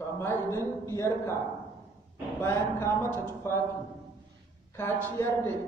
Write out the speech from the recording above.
Amma idan ɗiyarka bayan ka mata tufafi, ka ciyar da.